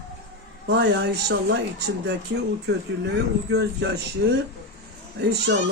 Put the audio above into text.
Bayağı inşallah içindeki o kötülüğü, o gözyaşı inşallah.